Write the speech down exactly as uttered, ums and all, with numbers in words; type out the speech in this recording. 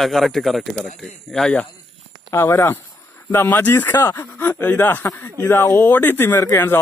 Correct correct correct. യാ യാ ആ വരാം. ഇതാ മജീദ് ഖാ ഇതാ ഇതാ ഓടി തിമിർക്കുകയാണ്.